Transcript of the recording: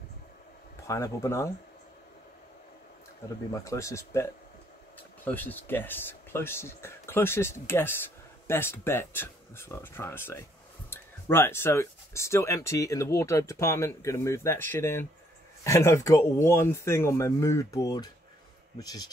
Pineapple banana? That'll be my closest bet. Closest guess. Closest guess, best bet. That's what I was trying to say. Right, so still empty in the wardrobe department. Gonna move that shit in. And I've got one thing on my mood board, which is